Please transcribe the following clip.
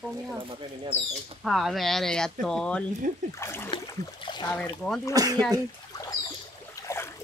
A ver, ella todo. Está vergón, dijo mía ahí.